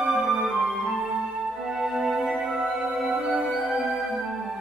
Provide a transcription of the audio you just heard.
(no speech)